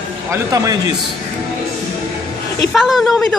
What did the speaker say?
Olha o tamanho disso. E fala o nome do